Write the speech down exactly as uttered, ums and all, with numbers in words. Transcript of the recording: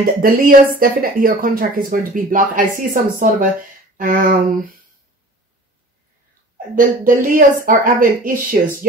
The Leos, definitely your contract is going to be blocked. I see some sort of a, um, the, the Leos are having issues.